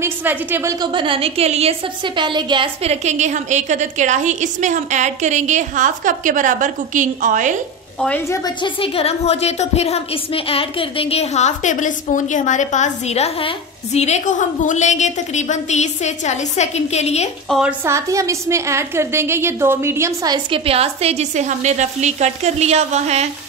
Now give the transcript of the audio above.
Mix vegetable को बनाने के लिए सबसे पहले गैस पे रखेंगे हम एक अदद कढ़ाई। इसमें हम ऐड करेंगे हाफ कप के बराबर cooking oil. Oil जब अच्छे से गर्म हो जाए तो फिर हम इसमें ऐड कर देंगे half table spoon ये हमारे पास जीरा है। जीरे को हम भून लेंगे तकरीबन 30 से 40 सेकंड के लिए। और साथ ही हम इसमें ऐड कर देंगे ये 2 मीडियम साइज के प्याज थे जिसे हमने रफली कट कर लिया हुआ है।